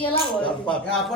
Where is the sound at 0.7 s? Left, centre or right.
Centre.